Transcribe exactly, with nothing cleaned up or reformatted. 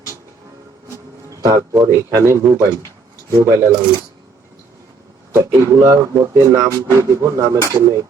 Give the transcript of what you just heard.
তারপর এখানে mobile, mobile allowance. তো এগুলার মধ্যে নাম দিয়ে দিব, নামের জন্য।